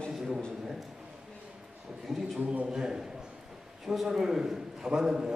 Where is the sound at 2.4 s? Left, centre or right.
Right.